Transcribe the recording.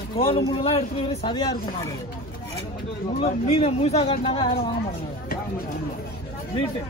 தோல் முள்ளெல்லாம் எடுத்துட்டு வரையும் சதையாக இருக்கும். அது முள்ளு மீனை முழுசாக காட்டினாங்க யாரும் வாங்க மாட்டாங்க. நீட்டு.